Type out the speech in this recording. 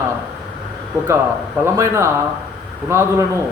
ఒక బలమైన పునాదులను.